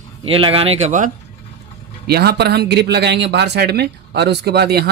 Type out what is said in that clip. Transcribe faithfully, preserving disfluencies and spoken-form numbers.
ये लगाने के बाद यहाँ पर हम ग्रिप लगाएंगे बाहर साइड में, और उसके बाद यहाँ।